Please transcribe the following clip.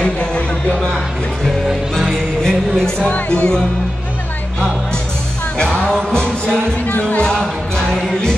เลยเยอะมาก ไม่เคยไม่เห็นเลยสักดวง อ้าว ดาวของฉันเธอว่าไกลลิบ